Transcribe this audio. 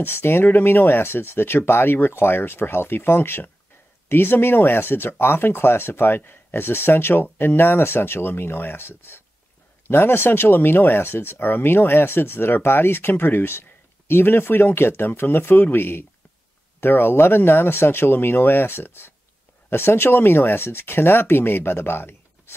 Standard amino acids that your body requires for healthy function. These amino acids are often classified as essential and nonessential amino acids. Nonessential amino acids are amino acids that our bodies can produce even if we don't get them from the food we eat. There are 11 nonessential amino acids. Essential amino acids cannot be made by the body.